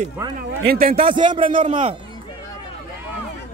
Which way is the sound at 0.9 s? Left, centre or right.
Right.